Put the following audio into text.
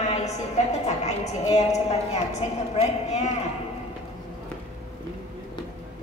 Xin phép tất cả các anh chị em cho ban nhạc take a break nha.